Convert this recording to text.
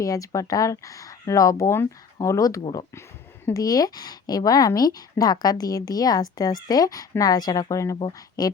পেঁয়াজ বাটা, লবণ, হলুদ গুঁড়ো দিয়ে এবার আমি ঢাকা দিয়ে দিয়ে আস্তে আস্তে নাড়াচাড়া করে নেব।